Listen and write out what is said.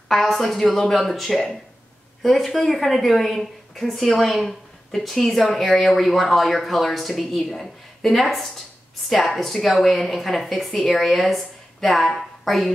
I also like to do a little bit on the chin. So basically you're kind of doing concealing the T-zone area where you want all your colors to be even. The next step is to go in and kind of fix the areas that are